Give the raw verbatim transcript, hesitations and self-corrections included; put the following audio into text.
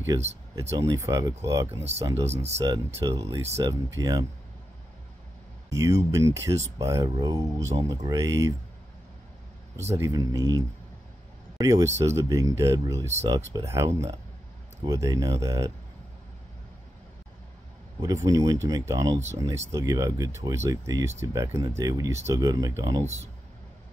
Because it's only five o'clock and the sun doesn't set until at least seven P M You've been kissed by a rose on the grave. What does that even mean? Everybody always says that being dead really sucks, but how in the would they know that? What if when you went to McDonald's and they still give out good toys like they used to back in the day, would you still go to McDonald's?